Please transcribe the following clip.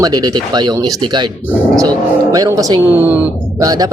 Madedetect pa yung SD card. So, mayroon kasing dapat.